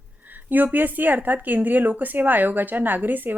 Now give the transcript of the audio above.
UPSC अर्थात केंद्रीय लोकसेवा आयोगाच्या नागरी सेवा.